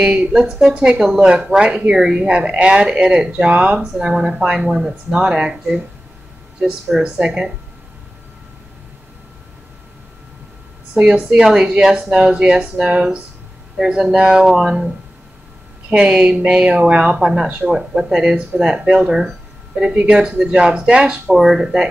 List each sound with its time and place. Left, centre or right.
0.0 s speech: right
0.3 s speech: centre; by 3.8 s right
4.0 s speech: centre
7.0 s speech: centre
11.0 s speech: centre
21.4 s speech: centre